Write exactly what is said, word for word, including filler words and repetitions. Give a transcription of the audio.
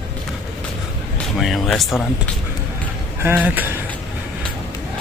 May restaurant. At